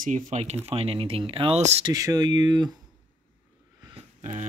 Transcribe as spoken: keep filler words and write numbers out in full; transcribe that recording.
See if I can find anything else to show you. Uh,